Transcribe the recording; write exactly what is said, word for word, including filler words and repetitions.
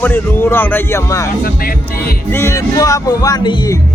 วันนี้รู้ร้องได้เยี่ยมมาก สเตจดี ดีกว่าเมื่อวานนี้อีก